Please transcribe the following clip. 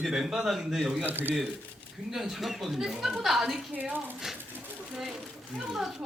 이게 맨바닥인데 여기가 되게 굉장히 차갑거든요. 근데 생각보다 아늑해요. 네. 생각보다 좋아.